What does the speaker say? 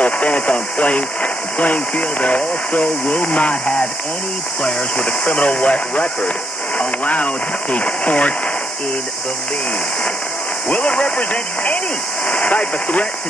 Stance on playing the playing field. There also will not have any players with a criminal record allowed to take part in the league. Will it represent any type of threat to